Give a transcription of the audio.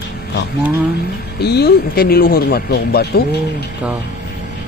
Tah. Mana? Iya, engke di luhur mah loba tuh. Oh, tah.